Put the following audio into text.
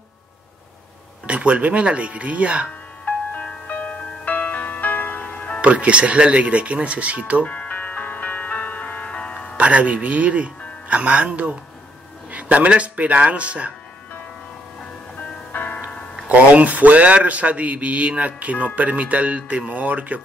Devuélveme la alegría, porque esa es la alegría que necesito para vivir amando. Dame la esperanza con fuerza divina que no permita el temor que